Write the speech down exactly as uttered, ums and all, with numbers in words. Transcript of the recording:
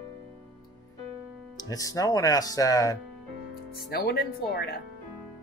It's snowing outside. Snowing in Florida.